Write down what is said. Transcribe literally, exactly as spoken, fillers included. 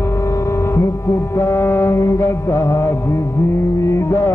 मुकुटांगदाभिविदा।